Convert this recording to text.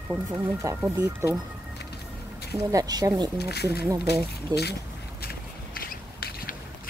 Kung pumunta ako dito, wala siya, may inatin na birthday.